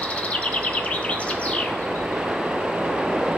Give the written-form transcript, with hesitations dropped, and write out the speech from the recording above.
(no speech)